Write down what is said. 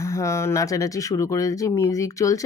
নাচানাচি শুরু করে দিয়েছে, মিউজিক চলছে।